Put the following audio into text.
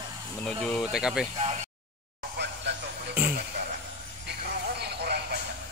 Menuju TKP.